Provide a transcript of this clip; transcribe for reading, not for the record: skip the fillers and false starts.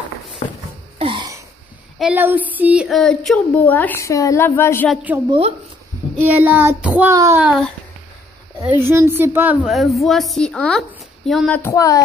Elle a aussi Turbo H, lavage à turbo. Et elle a trois, je ne sais pas, voici un. Il y en a trois.